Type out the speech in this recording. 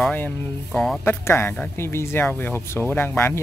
Em có tất cả các cái video về hộp số đang bán hiện.